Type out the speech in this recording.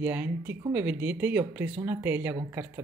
Come vedete io ho preso una teglia con carta.